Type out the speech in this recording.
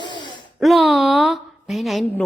หรอ ไหนไหนหนู